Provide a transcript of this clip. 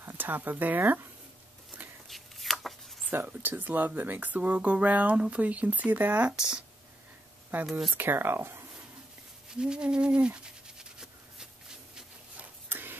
On top of there. So, 'Tis Love That Makes the World Go Round. Hopefully you can see that. By Lewis Carroll. Yay!